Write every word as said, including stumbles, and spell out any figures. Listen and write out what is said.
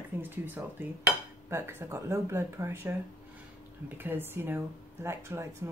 Things too salty, but because I've got low blood pressure and because, you know, electrolytes and